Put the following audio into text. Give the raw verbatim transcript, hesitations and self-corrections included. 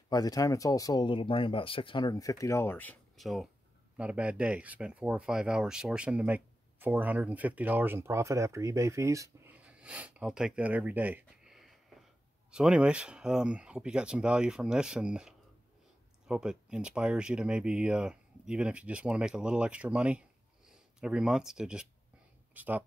By the time it's all sold, it'll bring about six hundred and fifty dollars. So not a bad day. Spent four or five hours sourcing to make four hundred and fifty dollars in profit after eBay fees. I'll take that every day. So anyways, um, hope you got some value from this, and hope it inspires you to maybe, uh, even if you just wanna make a little extra money every month, to just stop